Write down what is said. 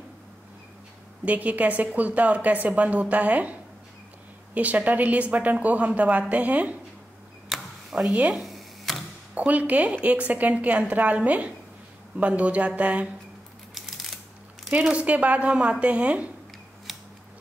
देखिए कैसे खुलता और कैसे बंद होता है। ये shutter release button को हम दबाते हैं और ये खुल के 1 सेकंड के अंतराल में बंद हो जाता है। फिर उसके बाद हम आते हैं।